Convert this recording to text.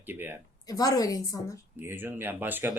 Gibi yani. Var öyle insanlar. Niye canım yani başka.